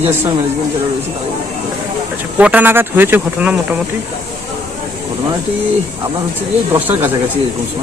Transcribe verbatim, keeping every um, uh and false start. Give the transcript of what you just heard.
Disaster management যারা রয়েছে তারাই। আচ্ছা, কটা নাগাদ হয়েছে ঘটনা মোটামুটি? ঘটনাটি আপনার হচ্ছে যে দশটার কাছাকাছি এরকম সময়।